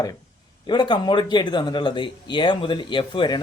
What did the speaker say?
ഇവിടെ കമ്മോഡിറ്റി ആയിട്ട് തന്നിട്ടുള്ളത് എ മുതൽ എഫ് വരെയാണ്.